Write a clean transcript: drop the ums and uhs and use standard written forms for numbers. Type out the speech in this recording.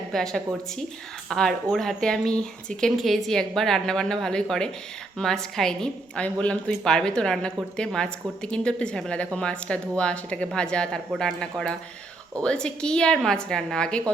আশা করছি। আর ওর হাতে আমি চিকেন খেয়েছি একবার, রান্না বান্না ভালোই করে, মাছ খাইনি। আমি বললাম তুমি পারবে তো রান্না করতে? মাছ করতে কিন্তু একটু ঝামেলা, দেখো মাছটা ধোয়া, সেটাকে ভাজা, তারপর রান্না করা। ও বলছে কি আর মাছ রান্না, আগে।